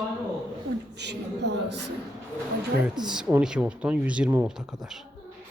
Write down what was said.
12 pahalısı. Evet, 12 volttan 120 volta kadar.